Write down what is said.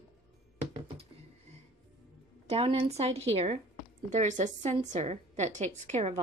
Down inside here, there's a sensor that takes care of